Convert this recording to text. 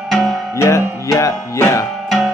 Yeah, yeah, yeah.